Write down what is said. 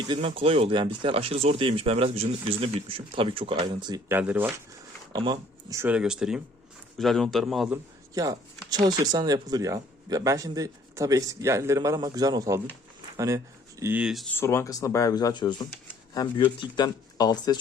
Bilmem kolay oldu yani, bitkiler aşırı zor değilmiş. Ben biraz gözünü büyütmüşüm. Tabii ki çok ayrıntı yerleri var. Ama şöyle göstereyim. Güzel notlarımı aldım. Ya çalışırsan yapılır ya. Ya ben şimdi tabii eksik yerlerim var ama güzel not aldım. Hani iyi, soru bankasında bayağı güzel çözdüm. Hem biyotikten 6 test.